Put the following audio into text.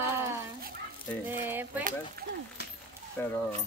Sí, pues. Pero.